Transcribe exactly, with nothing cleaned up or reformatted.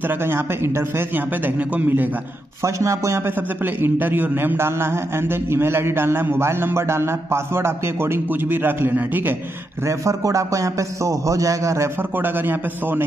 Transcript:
तरह का यहाँ पे इंटरफेस यहाँ पे देखने को मिलेगा। फर्स्ट में आपको यहाँ पे सबसे पहले inter your name डालना है and then email I D डालना है, मोबाइल नंबर डालना है, पासवर्ड आपके अकॉर्डिंग कुछ भी रख लेना है, ठीक है। रेफर कोड आपका यहाँ पे शो हो जाएगा। रेफर कोड अगर यहाँ पे शो नहीं।